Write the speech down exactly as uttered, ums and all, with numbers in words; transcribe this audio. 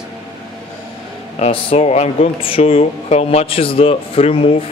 Uh, so I'm going to show you how much is the free move.